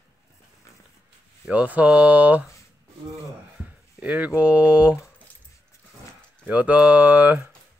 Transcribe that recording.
여섯, 일곱, 여덟.